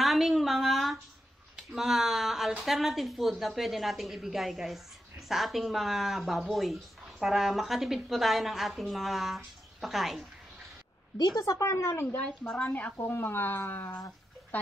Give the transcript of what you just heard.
Maraming mga alternative food na pwede nating ibigay, guys, sa ating mga baboy para makatipid po tayo ng ating mga pakain. Dito sa farm namin, guys, marami akong mga